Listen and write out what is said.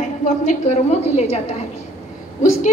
है वो अपने कर्मों के लिए जाता है। उसके।